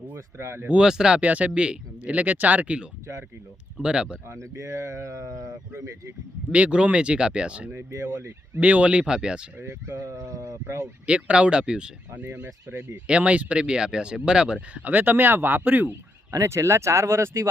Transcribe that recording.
ભૂઅસ્ત્ર આપ્યા છે બે, એટલે કે 4 કિલો. 4 કિલો. બરાબર. અને બે ગ્રોમેજિક. બે ગ્રો મેજિક આપ્યા છે. અને બે ઓલી. બે ઓલિફ આપ્યા છે. એક પ્રાઉડ. એક પ્રાઉડ આપ્યું છે. અને એમ સ્પ્રે બે. એમઆઈ સ્પ્રે બે આપ્યા છે, બરાબર. હવે તમે આ વાપર્યું અને છેલ્લા 4 વર્ષથી.